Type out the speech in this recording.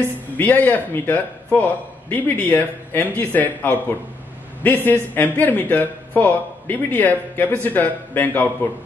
Is BIF meter for DBDF MG set output. This is ampere meter for DBDF capacitor bank output.